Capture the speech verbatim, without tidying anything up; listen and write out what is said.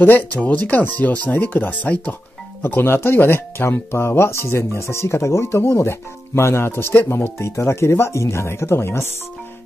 で長時間使用しないでくださいと。まあ、このあたりはね、キャンパーは自然に優しい方が多いと思うので、マナーとして守っていただければいいんではないかと思います。